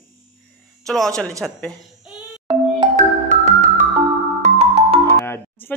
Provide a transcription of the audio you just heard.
चलो आओ चले छत पे।